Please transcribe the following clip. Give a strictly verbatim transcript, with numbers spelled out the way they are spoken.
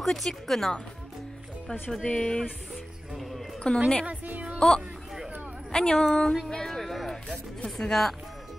国チックな場所です。このね、お、アニョン。さすが。